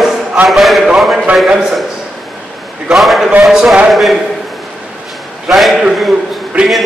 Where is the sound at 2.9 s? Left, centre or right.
Centre.